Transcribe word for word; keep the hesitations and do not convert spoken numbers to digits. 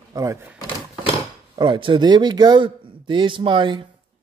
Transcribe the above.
All right. All right, so there we go. There's my